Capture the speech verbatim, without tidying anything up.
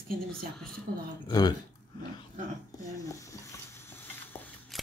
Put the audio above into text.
Kendimiz yapmıştık, o daha güzel. Evet. Aa, vermem.